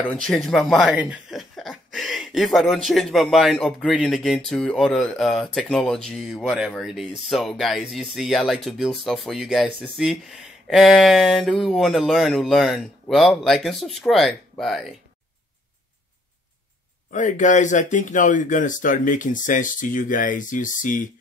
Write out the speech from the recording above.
Don't change my mind. If I don't change my mind, upgrading again to other technology, whatever it is. So guys, you see, I like to build stuff for you guys to see, and we want to learn, we learn. Well, like and subscribe. Bye. All right, guys, I think now you're going to start making sense to you guys. You see,